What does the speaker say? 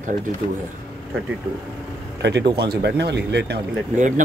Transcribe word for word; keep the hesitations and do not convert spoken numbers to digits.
Thirty two है। Thirty two. Thirty two कौन सी, बैठने वाली, लेटने वाली? लेटने।